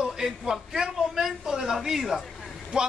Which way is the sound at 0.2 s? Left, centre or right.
Centre.